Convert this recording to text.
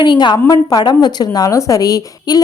நீங்கள் அம்மன் படம் வச்சிருந்தாலும் சரி, இல்லை.